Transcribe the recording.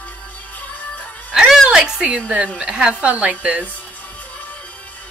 I really like seeing them have fun like this.